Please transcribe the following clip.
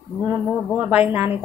Bumaba yung nanay.